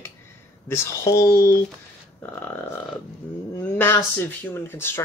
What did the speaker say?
This whole massive human construction.